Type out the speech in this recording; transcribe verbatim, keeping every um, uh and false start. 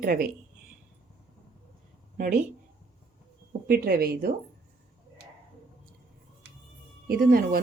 ರವೆ ನೋಡಿ, ಉಪ್ಪಿಟ್ಟು ರವೆ ಇದು. ಇದು ನಾನು.